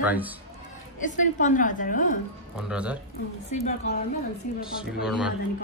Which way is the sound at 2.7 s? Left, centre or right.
Centre.